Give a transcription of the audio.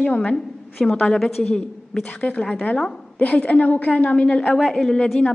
يوما في مطالبته بتحقيق العدالة، بحيث أنه كان من الأوائل الذين.